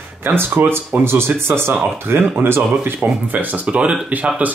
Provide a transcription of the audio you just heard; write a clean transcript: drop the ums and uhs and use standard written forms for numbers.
Ganz kurz und so sitzt das dann auch drin und ist auch wirklich bombenfest. Das bedeutet, ich habe das